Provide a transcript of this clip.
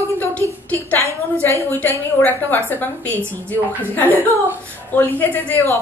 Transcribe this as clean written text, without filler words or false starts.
কিন্তু ঠিক ঠিক টাইম অনুযায়ী ওই টাইমে ওর একটা হোয়াটসঅ্যাপ আমি পেয়েছি যে ও সেখানে ও লিখেছে যে ও।